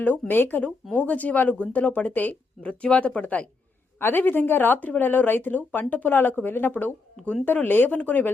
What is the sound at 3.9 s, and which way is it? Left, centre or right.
Speech, left.